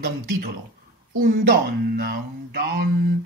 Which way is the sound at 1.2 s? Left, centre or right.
Centre.